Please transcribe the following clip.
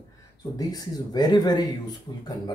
So this is very, very useful conversion.